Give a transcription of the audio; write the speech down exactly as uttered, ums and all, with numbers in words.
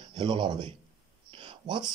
هي اللغة العربية. What's.